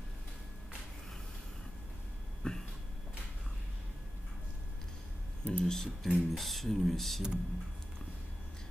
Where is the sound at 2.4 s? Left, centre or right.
Centre.